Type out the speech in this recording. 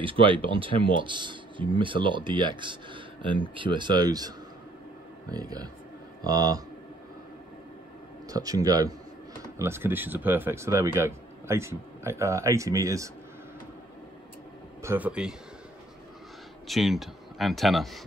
It's great, but on 10 watts, you miss a lot of DX and QSOs. There you go. Touch and go, unless conditions are perfect. So there we go, 80 meters, perfectly tuned antenna.